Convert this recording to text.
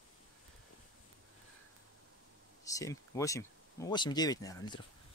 7, 8, ну 8-9, наверное, литров.